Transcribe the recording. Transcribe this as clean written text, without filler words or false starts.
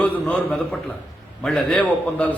రోజు నోరు మెదపట్ల మళ్ళీ అదే ఒప్పందాలు.